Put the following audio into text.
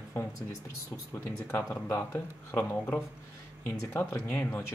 Функции здесь присутствует индикатор даты, хронограф, индикатор дня и ночи.